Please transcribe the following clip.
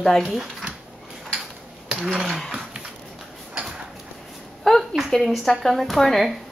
Doggy. Yeah. Oh, he's getting stuck on the corner.